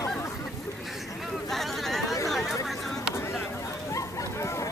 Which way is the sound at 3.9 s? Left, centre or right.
Left.